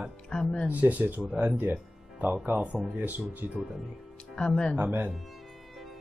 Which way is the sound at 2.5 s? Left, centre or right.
Right.